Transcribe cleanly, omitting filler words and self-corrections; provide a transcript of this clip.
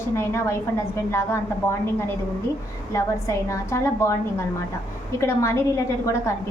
అయినా wife and husband లాగా అంత బాండింగ్ అనేది ఉంది. లవర్స్ అయినా చాలా బాండింగ్ అనమాట. ఇక్కడ మనీ రిలేటెడ్ కూడా కనిపిస్తుంది.